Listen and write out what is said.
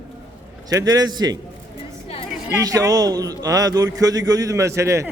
Sen nerelisin? İşte o, ha doğru, köyde gördüydüm ben seni.